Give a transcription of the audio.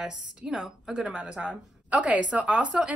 You know, a good amount of time. Okay, so also in